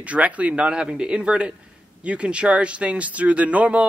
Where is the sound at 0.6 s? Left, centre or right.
Right.